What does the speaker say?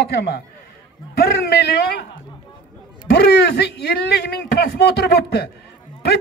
Muhokama. 1 150 000 просмотр bo'pti.